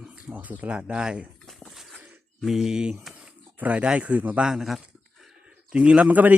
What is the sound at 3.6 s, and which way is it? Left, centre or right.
Speech, right.